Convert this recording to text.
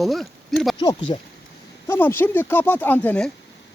Bir bak, çok güzel. Tamam, şimdi kapat anteni.